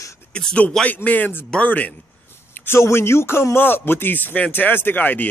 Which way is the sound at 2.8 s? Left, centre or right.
Left.